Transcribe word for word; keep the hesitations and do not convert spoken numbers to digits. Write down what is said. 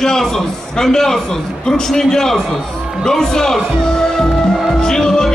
Didžiausios, skambiausios, triukšmingiausios, gausiausios. Žinoma.